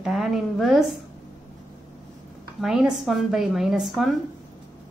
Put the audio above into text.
Tan inverse minus 1 by minus 1.